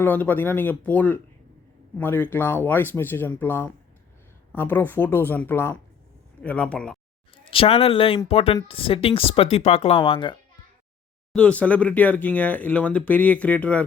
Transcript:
வந்து பார்த்திங்கன்னா நீங்கள் போல் மாதிரி வைக்கலாம், வாய்ஸ் மெசேஜ் அனுப்பலாம், அப்புறம் ஃபோட்டோஸ் அனுப்பலாம், எல்லாம் பண்ணலாம். சேனலில் இம்பார்ட்டண்ட் செட்டிங்ஸ் பற்றி பார்க்கலாம் வாங்க. வந்து ஒரு செலிப்ரிட்டியாக இருக்கீங்க, இல்லை வந்து பெரிய க்ரியேட்டராக.